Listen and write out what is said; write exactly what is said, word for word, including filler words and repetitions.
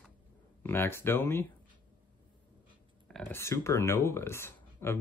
Max Domi, and a Supernovas of